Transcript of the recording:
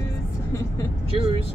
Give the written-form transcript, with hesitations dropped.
Tschüss.